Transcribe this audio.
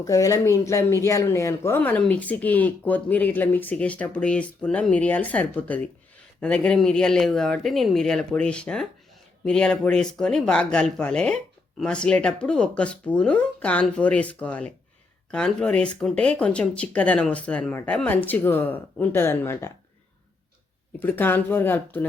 ఒకవేళ మీ ఇంట్లో మిరియాలు ఉన్నాయనుకో, మనం మిక్సీకి కొత్తిమీర ఇట్లా మిక్సీకి వేసేటప్పుడు వేసుకున్న మిరియాలు సరిపోతుంది. నా దగ్గర మిరియాలు లేవు కాబట్టి నేను మిరియాల పొడి వేసిన. మిరియాల పొడి వేసుకొని బాగా కలపాలి. మసిలేటప్పుడు ఒక్క స్పూను కార్న్ఫ్లోర్ వేసుకోవాలి. కార్న్ఫ్లోర్ వేసుకుంటే కొంచెం చిక్కదనం వస్తుంది అనమాట, మంచిగా ఉంటుంది అనమాట. ఇప్పుడు కార్న్ఫ్లోర్ కలుపుతున్నా.